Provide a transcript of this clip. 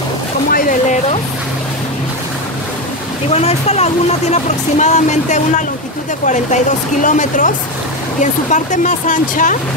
Cómo hay veleros. Y bueno, esta laguna tiene aproximadamente una longitud de 42 kilómetros y en su parte más ancha